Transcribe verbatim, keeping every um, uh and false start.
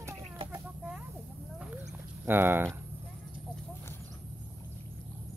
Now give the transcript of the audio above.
Có cá thì giăng lưới. À.